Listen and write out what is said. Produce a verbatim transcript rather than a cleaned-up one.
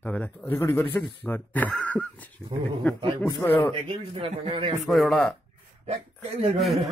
तपाईँलाई रेकर्डिङ गरिसकिस्? गर। उसको एउटा उसको एउटा।